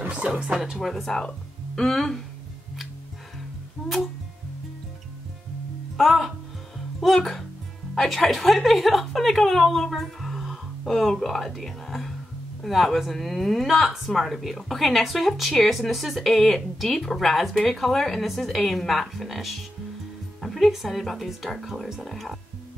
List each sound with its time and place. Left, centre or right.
0.0 s music: right
0.7 s speech: centre
5.9 s speech: centre